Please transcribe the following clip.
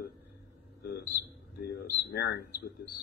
the Sumerians with this.